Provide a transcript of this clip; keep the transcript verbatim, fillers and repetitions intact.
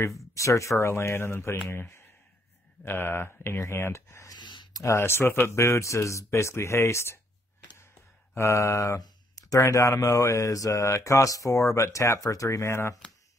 Search for a land and then put it in your uh, in your hand. Uh, Swiftfoot Boots is basically haste. Uh, Thran Dynamo is uh, cost four, but tap for three mana.